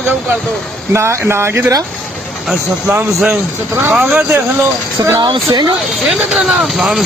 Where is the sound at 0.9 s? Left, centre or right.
Right.